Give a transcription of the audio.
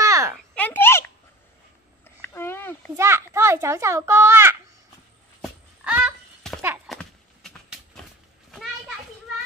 Em thích. Ừ, dạ, thôi cháu chào cô ạ. Dạ. Này chào chị.